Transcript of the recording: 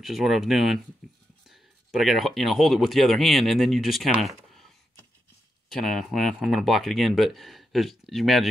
Which is what I was doing. But I got to, you know, hold it with the other hand, and then you just kind of, well, I'm going to block it again, but you imagine.